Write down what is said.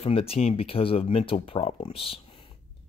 From the team because of mental problems.